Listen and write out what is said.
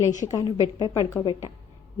లేషికాను బెడ్పై పడుకోబెట్టా.